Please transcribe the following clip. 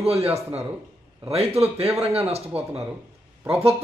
కొనుగోలు చేస్తున్నారు. రైతులు తీవ్రంగా నష్టపోతున్నారు. ప్రభుత్వం.